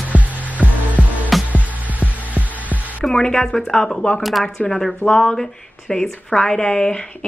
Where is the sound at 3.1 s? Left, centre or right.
Centre.